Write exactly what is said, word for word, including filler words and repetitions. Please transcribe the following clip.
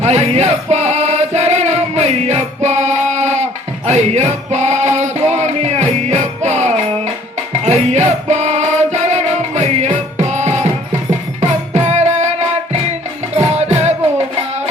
ஐயப்பா சரணம் ஐயப்பா, ஐயப்பா சுவாமி ஐயப்பா, ஐயப்பா சரணம் ஐயப்பா. பந்தள நாட்டின் ராஜகுமாரா.